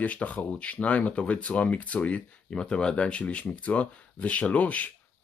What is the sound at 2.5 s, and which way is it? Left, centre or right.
Speech, centre.